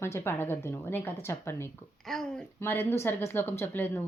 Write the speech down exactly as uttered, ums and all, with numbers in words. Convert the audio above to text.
అని చెప్పి అడగద్దు నువ్వు. నేను కథ చెప్పను నీకు. అవును. మరి ఎందుకు సరిగ్గా శ్లోకం చెప్పలేదు నువ్వు?